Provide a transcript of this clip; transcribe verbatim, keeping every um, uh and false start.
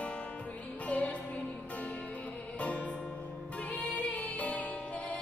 Pretty hairs, pretty hairs, pretty hairs.